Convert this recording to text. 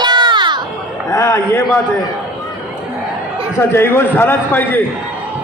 हा, ये बात आहे. असा जयघोष झालाच पाहिजे.